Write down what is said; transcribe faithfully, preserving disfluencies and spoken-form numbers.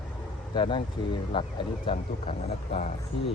แต่นั่นคือหลักอนิจจังทุกขังอนัตตาที่